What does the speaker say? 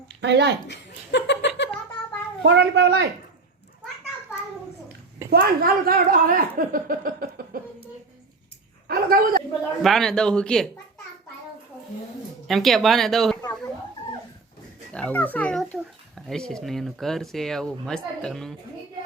આઈ લાય. ફોન પર લાય. ફોન ચાલુ થયો ડો હવે. હાલો ગાવું. બાને દઉં હું કે, એમ કે બાને દઉં. આવું છે આશીષ ને એનું ઘર છે આવું મસ્તનું.